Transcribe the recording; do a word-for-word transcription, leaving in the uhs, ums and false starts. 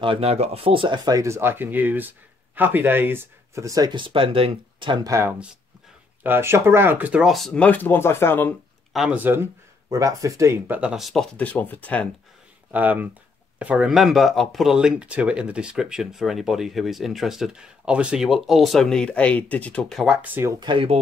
I've now got a full set of faders I can use. Happy days for the sake of spending ten pounds. Uh, shop around, 'cause there are most of the ones I found on Amazon were about fifteen, but then I spotted this one for ten. Um, if I remember, I'll put a link to it in the description for anybody who is interested. Obviously, you will also need a digital coaxial cable.